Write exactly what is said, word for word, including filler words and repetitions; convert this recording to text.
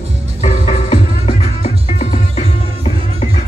(no speech)